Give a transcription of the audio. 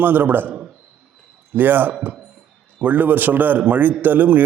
ஏமாந்துடக்கூடாது இல்லையா? வள்ளுவர் சொல்கிறார், மழித்தலும்.